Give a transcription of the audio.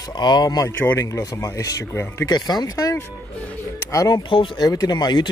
All my Jordan gloves on my Instagram, because sometimes I don't post everything on my YouTube.